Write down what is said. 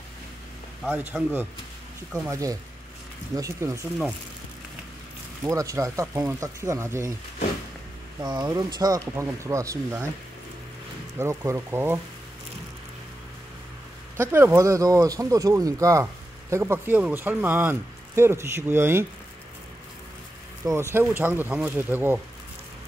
알이 찬 거 시커하게 요 새끼는 쓴놈 노랗지라 딱 보면 딱 티가 나지. 자, 얼음 차갖고 방금 들어왔습니다. 요렇게 요렇게 택배로 보내도 선도 좋으니까 대급박 띄워버리고 살만 회로 드시고요. 또 새우장도 담으셔도 되고.